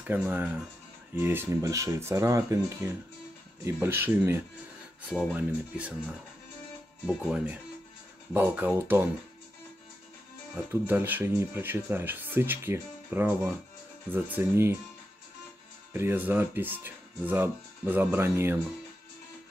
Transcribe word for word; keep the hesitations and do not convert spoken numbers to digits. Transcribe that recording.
Есть небольшие царапинки и большими словами написано, буквами Балкаутон. А тут дальше не прочитаешь. Сычки, право, зацени, презапись, за, забранен.